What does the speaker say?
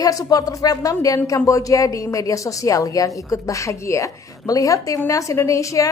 Lihat supporter Vietnam dan Kamboja di media sosial yang ikut bahagia melihat timnas Indonesia.